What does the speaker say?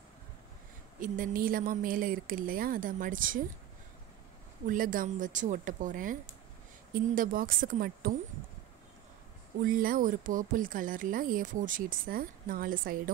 இந்த நீளமாக மேலே இருக்குது இல்லையா, அதை மடித்து உள்ளே கம் வச்சு ஒட்ட போகிறேன். இந்த பாக்ஸுக்கு மட்டும் உள்ள ஒரு பர்பிள் கலரில் A4 ஷீட்ஸை 4 சைடும்.